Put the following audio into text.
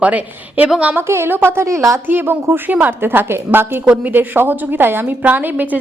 করে এবং আমাকে এলোপাথারি লাথি এবং ঘুষি মারতে থাকে। বাকি কর্মীদের সহযোগিতায় আমি প্রাণে বেঁচে।